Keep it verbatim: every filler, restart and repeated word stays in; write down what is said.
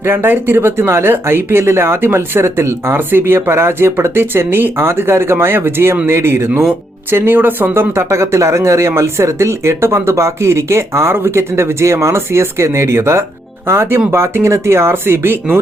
രണ്ടായിരത്തി ഇരുപത്തിനാല് I P എല്ലിലെ ആദ്യ മത്സരത്തിൽ ആർ സി ബിയെ പരാജയപ്പെടുത്തി ചെന്നൈ ആധികാരികമായ വിജയം നേടിയിരുന്നു. ചെന്നൈയുടെ സ്വന്തം തട്ടകത്തിൽ അരങ്ങേറിയ മത്സരത്തിൽ എട്ട് പന്ത് ബാക്കിയിരിക്കെ ആറ് വിക്കറ്റിന്റെ വിജയമാണ് C S K നേടിയത്. ആദ്യം ബാറ്റിംഗിനെത്തിയ R C B.